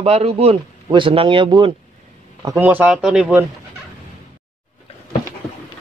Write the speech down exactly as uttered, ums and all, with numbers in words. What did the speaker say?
Baru, Bun. Wih, senangnya, Bun. Aku mau salto nih, Bun.